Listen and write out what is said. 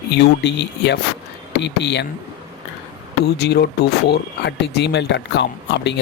udfttn2024@gmail.com அப்படிங்கிற.